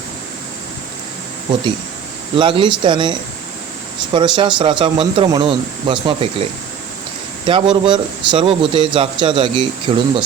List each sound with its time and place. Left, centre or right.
2.3 s speech: right